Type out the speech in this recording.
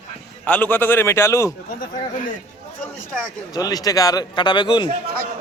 আলু কত করে মেটে আলু? 40 টাকা। আর কাটা বেগুন?